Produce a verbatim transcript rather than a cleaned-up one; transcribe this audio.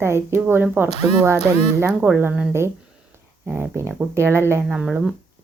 തരി പോലും പുറത്ത് പോവാതെ എല്ലാം കൊള്ളുന്നുണ്ട്. പിന്നെ കുട്ടികളല്ലേ, നമ്മളും.